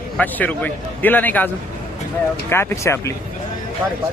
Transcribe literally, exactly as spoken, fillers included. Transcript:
पाचशे रुपये. दिला नाही का अजून? काय अपेक्षा आहे आपली?